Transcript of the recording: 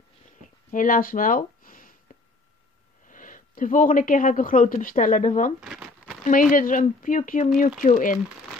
Helaas wel. De volgende keer ga ik een grote bestellen ervan. Maar hier zit dus een Pyukumuku in.